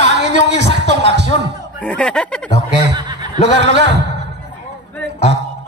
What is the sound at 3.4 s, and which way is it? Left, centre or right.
Speech, right.